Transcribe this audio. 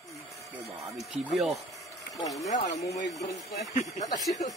Oh, mga TV oh. Oh, alam mo may drone pa eh.